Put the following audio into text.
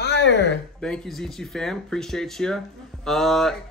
Fire. Thank you, Zichi fam. Appreciate you.